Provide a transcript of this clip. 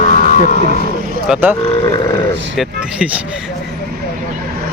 কত? 33।